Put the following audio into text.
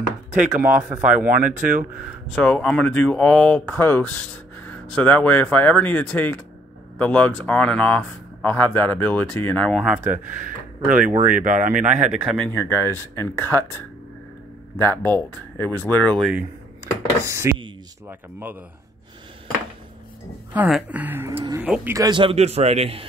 take them off if I wanted to. So I'm going to do all post. So that way, if I ever need to take the lugs on and off, I'll have that ability and I won't have to really worry about it. I mean, I had to come in here, guys, and cut that bolt. It was literally seized like a mother. All right. Hope you guys have a good Friday.